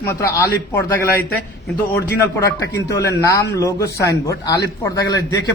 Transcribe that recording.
মাত্র আলিফ পর্দা গ্যালারিতে। কিন্তু অরিজিনাল প্রোডাক্টটা কিনতে হলে নাম, লোগো, সাইনবোর্ড আলিফ পর্দা গ্যালারি দেখে।